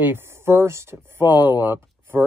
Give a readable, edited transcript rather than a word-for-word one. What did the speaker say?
A first follow-up for